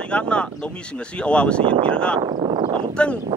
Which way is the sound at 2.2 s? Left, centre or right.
Right.